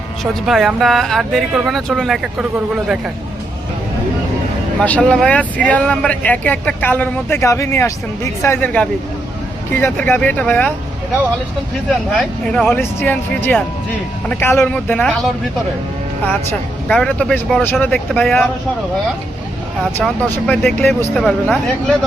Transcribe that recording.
সজীব ভাই, আমরা আর দেরি করবো না, চলুন এক এক করে গরুগুলো দেখাই। মাশাল্লাহ ভাইয়া, সিরিয়াল নাম্বার 1-এ একটা কালোর মধ্যে গাভী নিয়ে আসছেন, বিগ সাইজের গাভী। কি জাতের গাভী এটা ভাইয়া? এটাও হলস্টাইন ফ্রিজিয়ান ভাই। এটা হলিস্টিয়ান ফ্রিজিয়ান। জি। মানে কালোর মধ্যে না? কালোর ভিতরে। আচ্ছা, গাভীটা তো বেশ বড় সড়ো দেখতে ভাইয়া। বড় সড়ো ভাইয়া। আচ্ছা, আমার দর্শক ভাই দেখলেই বুঝতে পারবে না? দেখলে।